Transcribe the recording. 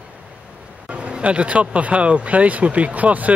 At the top of Harrow Place would be